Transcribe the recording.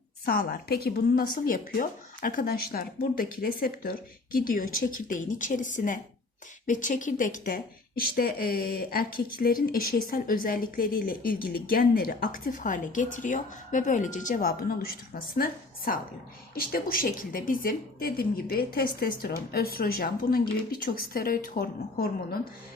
Sağlar. Peki bunu nasıl yapıyor? Arkadaşlar, buradaki reseptör gidiyor çekirdeğin içerisine ve çekirdekte işte erkeklerin eşeysel özellikleriyle ilgili genleri aktif hale getiriyor ve böylece cevabını oluşturmasını sağlıyor. İşte bu şekilde bizim dediğim gibi testosteron, östrojen, bunun gibi birçok steroid hormonun.